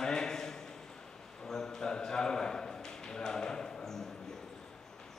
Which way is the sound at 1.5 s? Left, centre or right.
Centre.